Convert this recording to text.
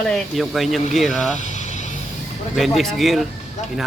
Yung kanyang gear ha. Bendix gear.